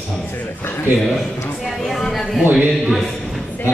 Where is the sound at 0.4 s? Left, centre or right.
Left.